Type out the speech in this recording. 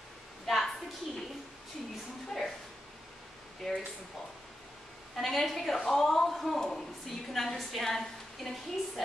That's the key to using Twitter. Very simple. And I'm going to take it all home so you can understand in a case study.